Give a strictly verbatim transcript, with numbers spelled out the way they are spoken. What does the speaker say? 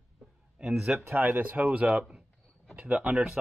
and zip tie this hose up to the underside.